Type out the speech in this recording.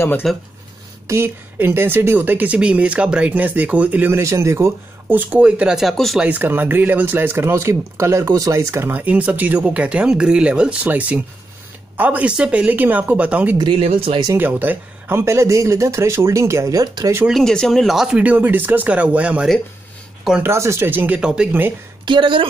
मतलब कि इंटेंसिटी होता है किसी भी इमेज का, ब्राइटनेस देखो, इल्यूमिनेशन देखो, उसको एक तरह से आपको स्लाइस करना, grey level slice करना, उसकी कलर को स्लाइस करना, इन सब चीज़ों को कहते हैं हम grey level slicing. अब इससे पहले कि मैं आपको बताऊं कि grey level slicing क्या होता है, हम पहले देख लेते हैं थ्रेशोल्डिंग क्या है। यार थ्रेशोल्डिंग जैसे हमने लास्ट वीडियो में भी डिस्कस करा हुआ है हमारे कॉन्ट्रास्ट स्ट्रेचिंग के टॉपिक में कि यार अगर